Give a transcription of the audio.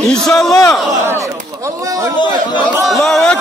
Иншалла. Аллаху.